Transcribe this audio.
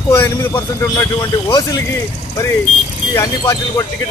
8% ఉన్నటువంటి ఓసీలకి మరి ఈ అన్ని పార్టీలు కూడా టికెట్.